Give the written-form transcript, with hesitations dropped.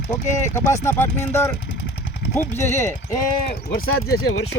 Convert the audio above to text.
તો કે કપાસના પાકની અંદર ખૂબ જે છે એ વરસાદ જે છે વર્ષો.